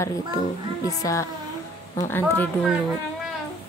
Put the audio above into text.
Gitu, bisa antri dulu.